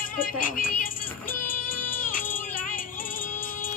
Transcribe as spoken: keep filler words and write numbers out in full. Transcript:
Put that one.